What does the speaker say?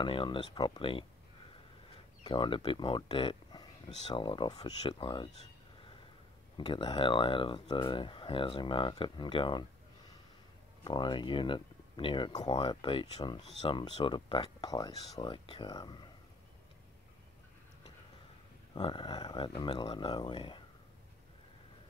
Money on this property, go into a bit more debt and sell it off for shitloads and get the hell out of the housing market and go and buy a unit near a quiet beach on some sort of back place, like, I don't know, out in the middle of nowhere.